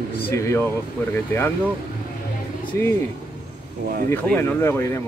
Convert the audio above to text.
Siguió juergueteando. Sí. Y dijo, bueno, luego iremos.